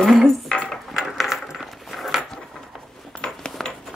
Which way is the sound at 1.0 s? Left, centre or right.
Centre.